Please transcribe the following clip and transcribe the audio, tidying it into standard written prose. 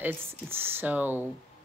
It's so